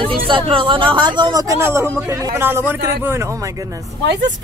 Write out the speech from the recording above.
Oh my goodness. Why is this?